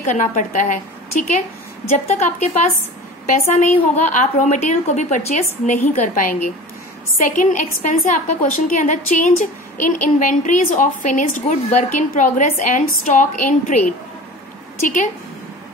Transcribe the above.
करना पड़ता है, ठीक है। जब तक आपके पास पैसा नहीं होगा आप रॉ मटेरियल को भी परचेज नहीं कर पाएंगे। सेकंड एक्सपेंस है आपका क्वेश्चन के अंदर change in inventories of finished good, work in progress and stock in trade, ठीक है।